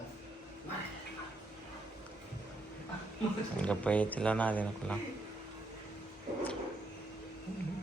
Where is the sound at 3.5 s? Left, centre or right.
Centre.